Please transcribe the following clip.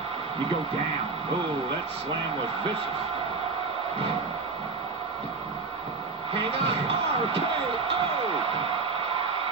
You go down. Oh, that slam was vicious. Hang on. RKO!